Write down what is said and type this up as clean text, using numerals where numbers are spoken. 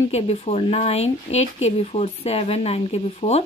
के बिफोर 9, 8 के बिफोर 7, 9 के बिफोर।